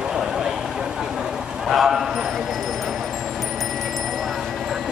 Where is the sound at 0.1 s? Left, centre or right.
Centre.